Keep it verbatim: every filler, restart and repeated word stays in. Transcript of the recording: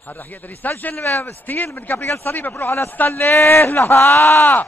هل رح يقدر يسجل؟ Steal من جابرييل صليبه، بروح على السلة، لا.